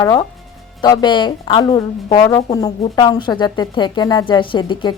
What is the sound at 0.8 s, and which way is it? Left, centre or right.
A woman's voice, centre.